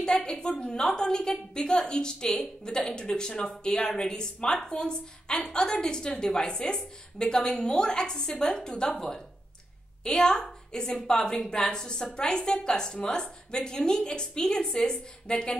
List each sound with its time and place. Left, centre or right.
0.0 s a woman's voice: centre